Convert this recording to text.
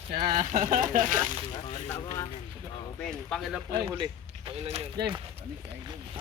Open. Pangilan po yung huli? Pangilan yun? James.